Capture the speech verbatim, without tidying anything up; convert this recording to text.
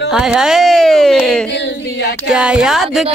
हाय हाय, दिल दिया क्या याद।